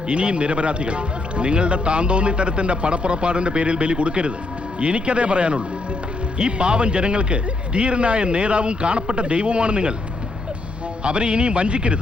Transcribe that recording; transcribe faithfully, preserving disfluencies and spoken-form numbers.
ഇനിയും നിരപരാധികൾ നിങ്ങളുടെ താന്തോന്നിത്തരത്തിന്റെ പടപ്പുറപ്പാടിന്റെ പേരിൽ ബലി കൊടുക്കരുത്. എനിക്കതേ പറയാനുള്ളൂ. ഈ പാവം ജനങ്ങൾക്ക് ധീരനായ നേതാവും കാണപ്പെട്ട ദൈവവുമാണ് നിങ്ങൾ. അവരെ ഇനിയും വഞ്ചിക്കരുത്.